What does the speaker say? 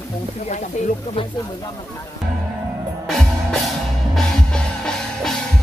បងស៊ីចាំលុបក៏ស៊ីមួយខ្ញុំ។